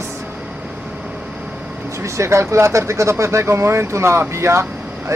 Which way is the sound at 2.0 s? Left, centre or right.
Right.